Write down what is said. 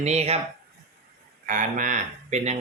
นี้ครับ ผ่านมาเป็นยัง